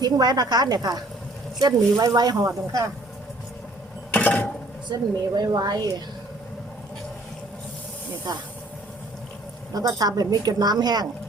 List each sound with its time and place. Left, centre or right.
0.0 s a woman's voice: right
4.1 s a sound: left
4.9 s a woman's voice: right
5.5 s a woman's voice: right
8.3 s a woman's voice: right
9.7 s a woman's voice: right